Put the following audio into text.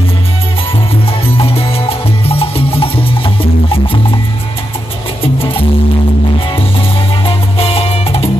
(no speech)